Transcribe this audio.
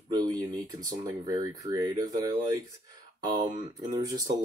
Really unique and something very creative that I liked. And there's just a